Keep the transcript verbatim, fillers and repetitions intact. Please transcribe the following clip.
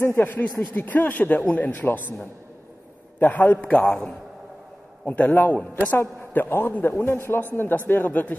Sind ja schließlich die Kirche der Unentschlossenen, der Halbgaren und der Lauen. Deshalb der Orden der Unentschlossenen, das wäre wirklich